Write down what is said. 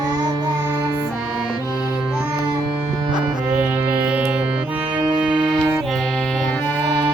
গা সা রে গা রে রে মা মা রে গা।